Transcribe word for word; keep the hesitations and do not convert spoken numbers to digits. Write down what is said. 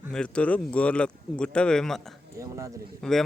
Midutur గోర్ల Gutta Vema. వేమనాథ్ Reddy. Vema.